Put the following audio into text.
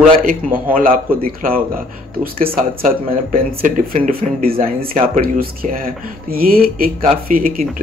पूरा एक माहौल आपको दिख रहा होगा। तो उसके साथ साथ मैंने पेन से different different designs यहाँ पर यूज़ किया है। तो ये एक काफ़ी एक